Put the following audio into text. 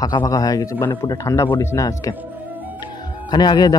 ফাঁকা ফাঁকা হয়ে গেছে, মানে পুরো ঠান্ডা পড়িস না আজকে। খানি আগে।